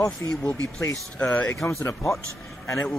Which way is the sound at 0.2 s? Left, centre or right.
Left.